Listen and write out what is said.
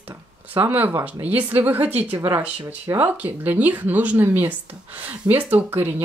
Самое важное, если вы хотите выращивать фиалки, для них нужно место. Место укореняться.